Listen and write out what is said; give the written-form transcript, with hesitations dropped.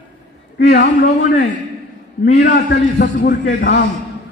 कि हम लोगों ने मीरा चली सतगुरु के धाम।